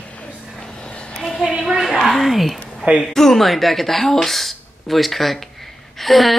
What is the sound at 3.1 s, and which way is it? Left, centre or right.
Speech, centre.